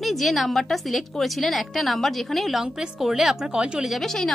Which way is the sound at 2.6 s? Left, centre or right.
Centre.